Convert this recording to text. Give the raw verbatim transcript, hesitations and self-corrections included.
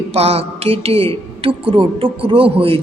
পা কেটে টুকরো টুকরো হয়ে।